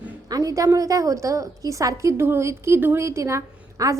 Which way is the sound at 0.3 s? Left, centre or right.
Right.